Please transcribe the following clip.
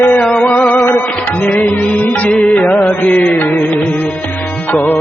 আমার নেই যে আগে।